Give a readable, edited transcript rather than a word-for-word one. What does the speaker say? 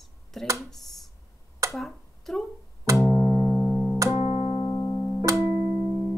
3, 4.